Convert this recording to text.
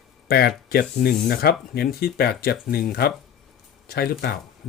871 นะครับ เน้นที่ 871 ครับ ใช่หรือเปล่า